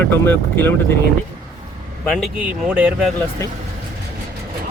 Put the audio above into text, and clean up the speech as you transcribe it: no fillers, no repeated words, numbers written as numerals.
91 kilometre తిరిగింది. బండికి మూడు ఎయిర్ బ్యాగులు వస్తాయి.